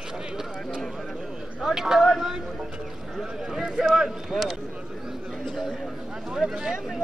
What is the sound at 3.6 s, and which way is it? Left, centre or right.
Speech, centre.